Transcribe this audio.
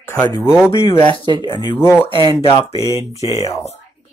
Because you will be arrested and you will end up in jail.